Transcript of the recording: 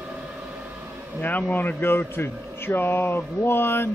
Now I'm going to go to jog 1.